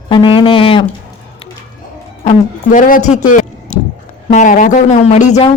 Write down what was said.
અને એને આમ ગર્વથી કે મારા રાઘવને હું મળી જાઉં.